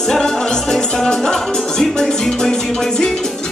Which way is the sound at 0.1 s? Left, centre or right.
Centre.